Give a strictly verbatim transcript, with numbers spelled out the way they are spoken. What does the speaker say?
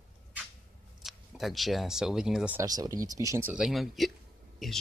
Takže se uvidíme zase, až se bude dít spíš něco zajímavého.